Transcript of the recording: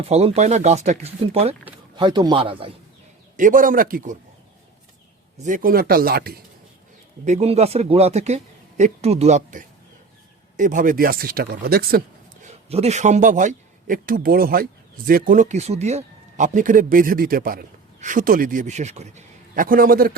ফলন পায় না, গাছটা কিছুদিন পরে হয়তো মারা যায়। এবার আমরা কি করব, যে কোনো একটা লাঠি বেগুন গাছের গোড়া থেকে একটু দূরাত্বে এভাবে দেওয়ার চেষ্টা করবো। দেখছেন, যদি সম্ভব হয় একটু বড় হয়, যে কোনো কিছু দিয়ে আপনি এখানে বেঁধে দিতে পারেন, সুতলি দিয়ে বিশেষ করে। এখন আমাদের